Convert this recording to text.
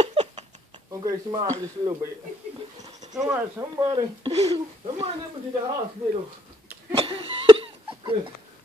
Okay, smile just a little bit. All right, somebody get me to the hospital. 'Cause